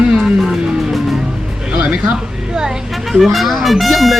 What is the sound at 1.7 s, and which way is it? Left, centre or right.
Music, right.